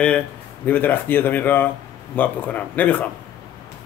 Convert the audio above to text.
میوه درختی زمین را مواب بکنم، نمی‌خوام.